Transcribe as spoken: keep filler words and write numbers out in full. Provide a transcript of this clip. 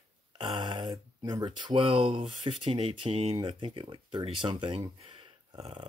Uh, number twelve, fifteen, eighteen, I think it like thirty something. Uh,